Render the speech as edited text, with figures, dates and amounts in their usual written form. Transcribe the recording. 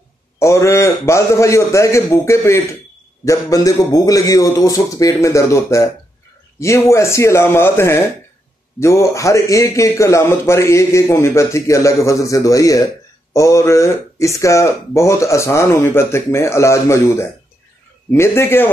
और बाज़ दफ़ा ये होता है कि भूखे पेट, जब बंदे को भूख लगी हो तो उस वक्त पेट में दर्द होता है। ये वो ऐसी अलामात हैं जो हर एक एक अलामत पर एक एक होम्योपैथी की अल्लाह के फजल से दवाई है और इसका बहुत आसान होम्योपैथिक में इलाज मौजूद है। मैदे के।